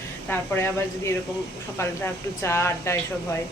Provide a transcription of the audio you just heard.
তারপরে আবার যদি এরকম সকালটা একটু চা আড্ডা এসব হয়।